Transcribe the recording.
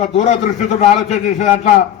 దూరదృష్టితో ఆలోచన చేసే దాంట్లో.